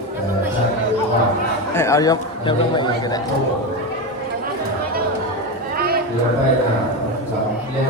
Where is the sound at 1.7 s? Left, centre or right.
Centre.